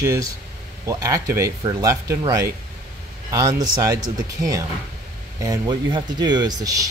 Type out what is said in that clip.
Will activate for left and right on the sides of the cam. And what you have to do is to